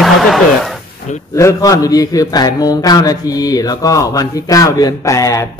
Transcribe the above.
เขาจะเกิด เลิกคลอดอยู่ดีคือ8 โมง 9 นาทีแล้วก็วันที่ 9 เดือน 8